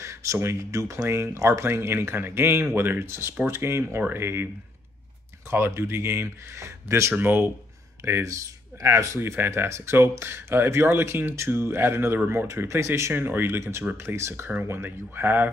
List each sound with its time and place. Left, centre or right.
0.0 s speech: right
1.0 s speech: right
5.5 s speech: right
8.0 s speech: right